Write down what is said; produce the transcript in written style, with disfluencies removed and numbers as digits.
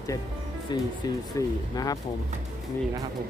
7444 นะครับผมนี่นะครับผม